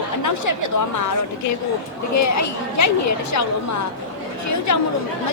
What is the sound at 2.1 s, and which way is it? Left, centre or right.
Speech, left.